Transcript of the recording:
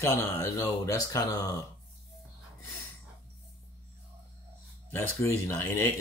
Kind of, you know, that's crazy now. And